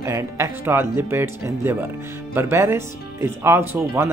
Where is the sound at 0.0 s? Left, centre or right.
Centre.